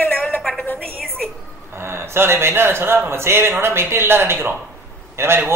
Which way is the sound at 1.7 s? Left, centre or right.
Right.